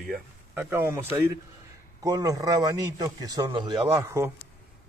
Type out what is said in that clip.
Acá vamos a ir con los rabanitos, que son los de abajo.